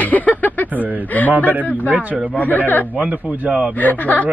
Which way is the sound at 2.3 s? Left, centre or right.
Left.